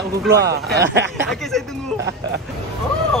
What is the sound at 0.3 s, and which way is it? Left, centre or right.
Speech, right.